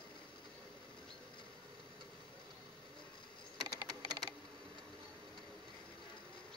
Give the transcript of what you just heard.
(no speech)